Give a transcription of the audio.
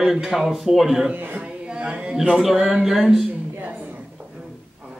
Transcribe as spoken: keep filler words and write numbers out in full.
In California. You know Diane Gaines? Yes.